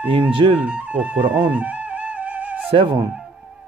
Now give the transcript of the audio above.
Încil û Qur'on se von?